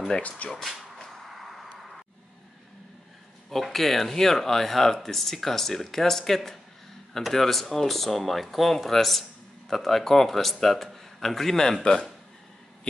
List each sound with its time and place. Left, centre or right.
0.5 s speech: centre
1.1 s a sound: centre
3.4 s speech: centre
11.8 s speech: left